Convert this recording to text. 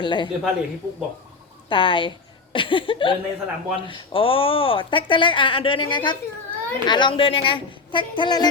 เลย เดินพาเหรดที่ปุ๊กบอก ตาย เดินในสนามบอล โอ้แท็กแท็กอ่ะเดินยังไงครับ อ่ะลองเดินยังไงแท็กแท็ก